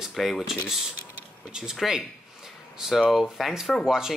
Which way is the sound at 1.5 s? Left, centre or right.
Centre.